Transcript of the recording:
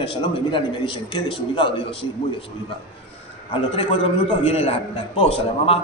El salón me miran y me dicen, ¿qué desubicado? Le digo, sí, muy desubicado. A los 3, 4 minutos viene la esposa, la mamá.